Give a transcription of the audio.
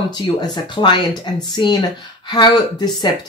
To you as a client and seeing how deceptive.